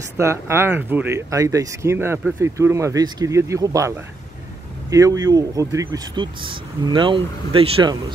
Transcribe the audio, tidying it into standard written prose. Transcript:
Esta árvore aí da esquina, a prefeitura uma vez queria derrubá-la. Eu e o Rodrigo Stutz não deixamos.